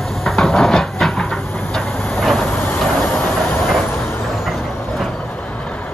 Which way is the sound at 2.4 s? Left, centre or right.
Left.